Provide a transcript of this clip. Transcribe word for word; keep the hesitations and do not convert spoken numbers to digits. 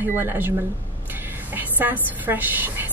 ولا أجمل، إحساس fresh.